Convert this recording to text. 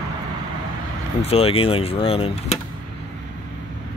I don't feel like anything's running.